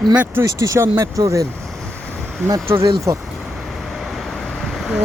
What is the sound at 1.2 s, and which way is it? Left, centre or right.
Speech, right.